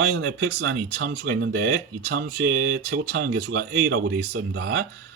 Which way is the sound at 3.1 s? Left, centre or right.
Right.